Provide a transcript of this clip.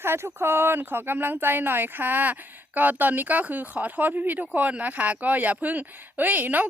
ค่ะทุกคนขอกำลังใจหน่อยค่ะ ก็ตอนนี้ก็คือขอโทษพี่ๆทุกคนนะคะ ก็อย่าเพิ่งเฮ้ยน้อง